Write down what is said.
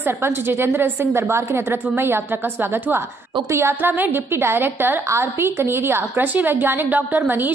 सरपंच जितेंद्र सिंह दरबार के नेतृत्व में यात्रा का स्वागत हुआ। उक्त यात्रा में deputy director RP Kaneria, कृषि वैज्ञानिक डॉक्टर मनीष